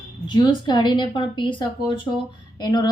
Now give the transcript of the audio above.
Juice કાઢીને પણ પી શકો છો. એનો.